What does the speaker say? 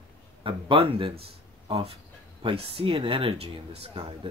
abundance of Piscean energy in the sky.